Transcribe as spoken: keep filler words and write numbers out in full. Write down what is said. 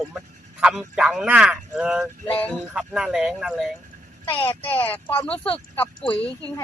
ผมมันทำจังหน้า เออ แรง คือครับหน้าแรงหน้าแรง แต่แต่ความรู้สึกกับปุ๋ยคิง